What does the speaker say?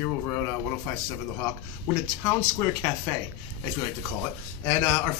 Here over at 105.7 The Hawk. We're in the Town Square Cafe, as we like to call it. And our